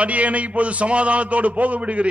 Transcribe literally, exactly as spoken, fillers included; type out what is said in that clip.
அடியேனை இப்போது சமாதானத்தோடு போக விடுகிறீர்.